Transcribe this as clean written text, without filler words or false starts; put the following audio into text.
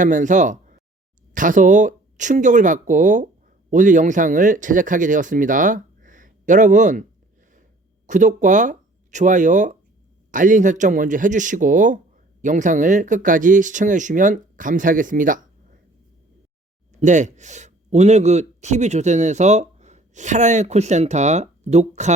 하면서 다소 충격을 받고 오늘 영상을 제작하게 되었습니다. 여러분, 구독과 좋아요, 알림 설정 먼저 해주시고 영상을 끝까지 시청해 주시면 감사하겠습니다. 네, 오늘 그 TV조선에서 사랑의 콜센터 녹화.